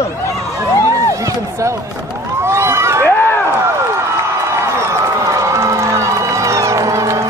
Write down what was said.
Himself. Yeah!